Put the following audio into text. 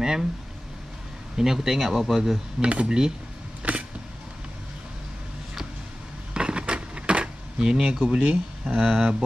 mm. Ini aku tak ingat berapa harga. Ni aku beli. Ini aku beli.